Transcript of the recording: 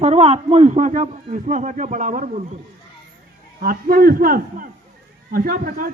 सर्व आत्मविश्वासाच्या बळावर बोलतो. आत्मविश्वास अशा प्रकारचे.